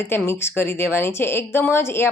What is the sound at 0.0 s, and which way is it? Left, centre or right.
A woman's voice, left.